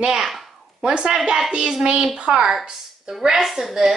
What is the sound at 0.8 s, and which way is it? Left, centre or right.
A woman's voice, centre.